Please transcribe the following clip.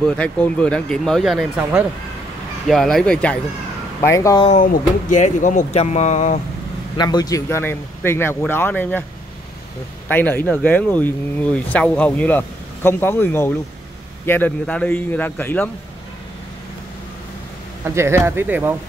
Vừa thay côn vừa đăng kiểm mới cho anh em xong hết rồi. Giờ lấy về chạy thôi. Bán có một cái mức giá chỉ có 150 triệu cho anh em. Tiền nào của đó anh em nha. Tay nỉ là ghế người sau hầu như là không có người ngồi luôn. Gia đình người ta đi người ta kỹ lắm. Anh chị thấy Altis đẹp không?